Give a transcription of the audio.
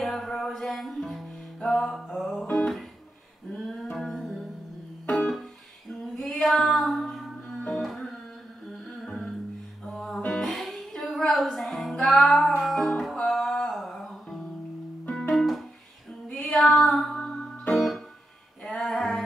Of rose and gold. And beyond, made of rose and gold. And beyond, yeah.